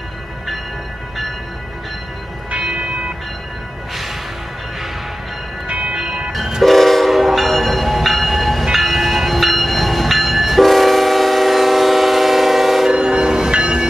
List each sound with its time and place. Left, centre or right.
5.7 s train: right
5.9 s train: right
6.6 s train: centre
12.9 s train: centre